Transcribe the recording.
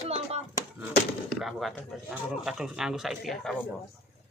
Mongko. Gak aku kata, aku kadung nganggo saiki ya, gak apa-apa.